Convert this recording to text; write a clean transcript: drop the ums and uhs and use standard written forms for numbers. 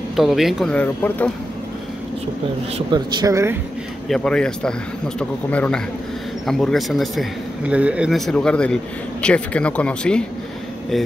Todo bien con el aeropuerto. Súper, súper chévere. Ya por ahí hasta nos tocó comer una hamburguesa en ese lugar del chef que no conocí.